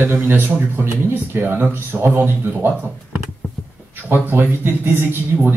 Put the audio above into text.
La nomination du Premier ministre, qui est un homme qui se revendique de droite. Je crois que pour éviter le déséquilibre